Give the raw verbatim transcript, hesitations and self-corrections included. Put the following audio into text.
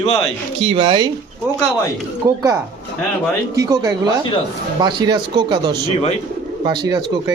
ভাই। কি ভাই? কোকা ভাই। কোকা? হ্যাঁ ভাই। কি কোকা এগুলা? বাসিরাজ। বাসিরাজ কোকা দর্শক। জি ভাই। বাসিরাজ কোকা।